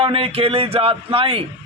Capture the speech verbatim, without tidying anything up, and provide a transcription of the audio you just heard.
केली जात नाही.